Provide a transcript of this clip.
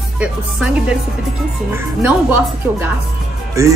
O sangue dele subiu aqui em cima. Não gosta que eu gasto.